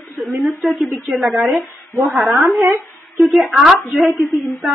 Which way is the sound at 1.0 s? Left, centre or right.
Centre.